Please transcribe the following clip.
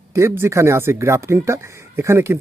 Tape যেখানে আছে গ্রাফটিংটা, এখানে কিন্তু।